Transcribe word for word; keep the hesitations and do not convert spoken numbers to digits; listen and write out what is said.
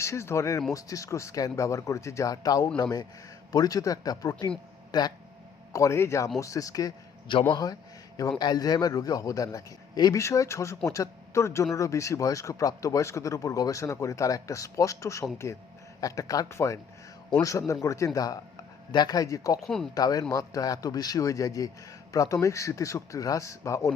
বিশেষ ধরনের মস্তিষ্ক স্ক্যান ব্যবহার করেছে, যা টাউ নামে পরিচিত একটা প্রোটিন ট্র্যাক করে, যা মস্তিষ্কে জমা হয় এবং অ্যালঝাইমার রোগে অবদান রাখে। এই বিষয়ে ছশো পঁচাত্তর জনেরও বেশি বয়স্ক প্রাপ্তবয়স্কদের উপর গবেষণা করে তারা একটা স্পষ্ট সংকেত, একটা কাট পয়েন্ট অনুসন্ধান করেছেন, যা দেখায় যে কখন টাউয়ের মাত্রা এত বেশি হয়ে যায় যে প্রাথমিক স্মৃতিশক্তির হ্রাস বা।